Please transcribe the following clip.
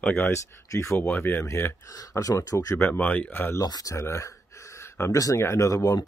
Hi guys, G4YVM here. I just want to talk to you about my LoftTenna. I'm just going to get another one.